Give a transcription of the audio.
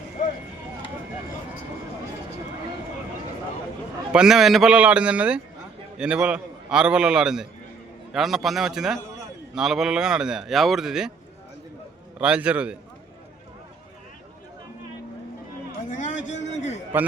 పందెం ఎన్ని పళ్ళలో ఆడింది అన్నది? ఎన్ని పళ్ళ? 6 పళ్ళలో ఆడింది. ఏడన్నా పందెం వచ్చిందా? 4 పళ్ళలోగానే ఆడింది. యా ఊరిది ఇది? రాయల చెరువుది. పందెం.